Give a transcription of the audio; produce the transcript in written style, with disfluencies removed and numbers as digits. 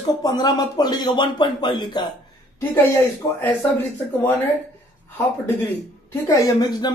इसको 15 मत पढ़ लीजिएगा, 1.5 लिखा है, ठीक है। या इसको ऐसा भी लिख सकते 1.5 डिग्री, ठीक है। ये मिक्स्ड।